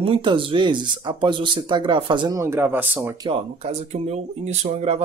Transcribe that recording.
Muitas vezes, após você estar fazendo uma gravação aqui, ó, no caso aqui o meu iniciou uma gravação.